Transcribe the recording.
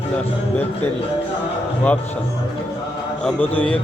Bacteria, વાપસા, આ બધું એક.